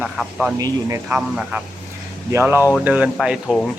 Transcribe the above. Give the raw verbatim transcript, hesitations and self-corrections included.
นะครับ ตอนนี้อยู่ในถ้ำนะครับ เดี๋ยวเราเดินไปโถง